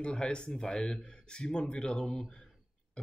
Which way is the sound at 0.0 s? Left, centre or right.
Centre.